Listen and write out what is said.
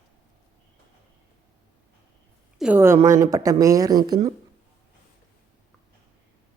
ബഹുമാനപ്പെട്ട മേയർ നിൽക്കുന്നു.